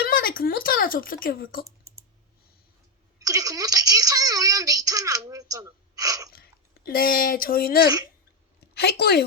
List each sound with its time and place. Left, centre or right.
0.0 s speech: left
3.2 s a child's voice: centre
6.3 s a woman's voice: left